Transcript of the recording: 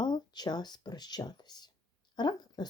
Час прощатися. Ранок.